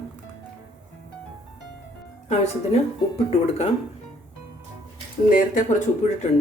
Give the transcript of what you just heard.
ആവശ്യത്തിന് ഉപ്പിട്ട് കൊടുക്കാം. നേരത്തെ കുറച്ച് ഉപ്പിട്ടിട്ടുണ്ട്.